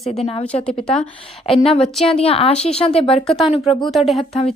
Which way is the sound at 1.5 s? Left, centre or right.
Left.